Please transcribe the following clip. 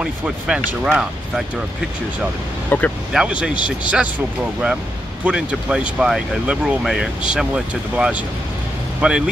20-foot fence around. In fact, there are pictures of it. Okay. That was a successful program put into place by a liberal mayor similar to de Blasio. But a